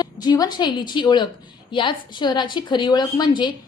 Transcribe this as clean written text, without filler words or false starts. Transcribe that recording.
जीवनशैलीची ओळख. याच शहराची खरी ओळख म्हणजे.